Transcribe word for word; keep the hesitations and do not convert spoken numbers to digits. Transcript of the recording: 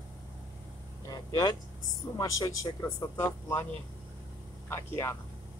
И опять сумасшедшая красота в плане океана.